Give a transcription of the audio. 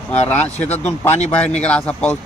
शेतातून पाणी बाहेर निघाला असा पाऊस.